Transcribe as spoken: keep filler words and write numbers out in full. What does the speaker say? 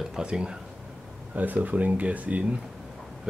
Passing isoflurane gas in.